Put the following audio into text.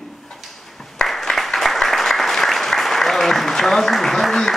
Hvala našem Čazu, Harvey.